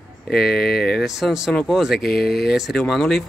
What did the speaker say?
Sono cose che essere umano le